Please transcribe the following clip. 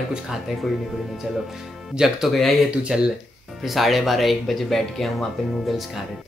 कुछ खाते हैं, कोई नहीं कोई नहीं, चलो जग तो गया ही है, तू चल ले। फिर 12:30 1 बजे बैठ के हम वहाँ पे नूडल्स खा रहे थे।